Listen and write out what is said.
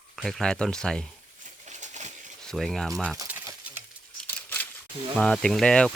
คล้ายๆต้นไทร สวยงามมาก มาถึงแล้ว